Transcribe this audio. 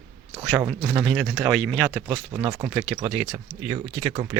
Хоча вона мені не треба її міняти, просто вона в комплекті продається. Тільки комплект.